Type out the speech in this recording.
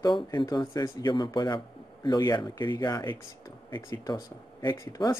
Entonces yo me pueda loguearme, que diga éxito, exitoso, éxito.